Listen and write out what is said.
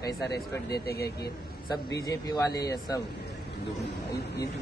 कैसा रेस्पेक्ट देते गए कि सब बीजेपी वाले ये सब।